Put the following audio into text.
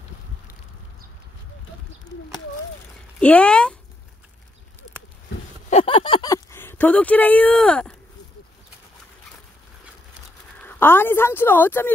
예? 도둑질해요. 아니, 상추가 어쩜.